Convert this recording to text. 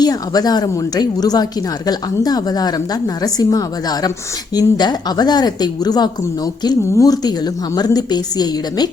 அவதாரம் ஒன்றை உருவாக்கினார்கள். அந்த அவதாரம் தான் நரசிம்ம அவதாரம். இந்த அவதாரத்தை உருவாக்கும் நோக்கில் மும்மூர்த்திகளும் அமர்ந்து பேசிய இடமே.